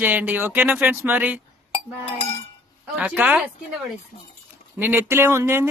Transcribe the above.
చేయండి. ఓకేనా ఫ్రెండ్స్? మరి బాయ్. అక్క? కింద పడేసి. నేను ఎత్తులే ఉంది.